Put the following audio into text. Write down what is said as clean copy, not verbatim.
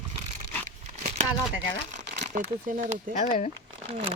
चालू होता त्याला. येतच येणार होते. चालू आहे ना?